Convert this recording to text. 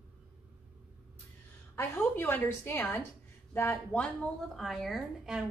I hope you understand that 1 mole of iron and